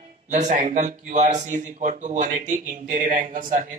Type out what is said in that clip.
Plus angle QRC is equal to 180, interior angles आहेत.